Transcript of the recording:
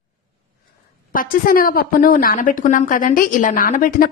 పచ్చిశనగపప్పును నానబెట్టుకున్నాం కదండి. ఇలా నానబెట్టిన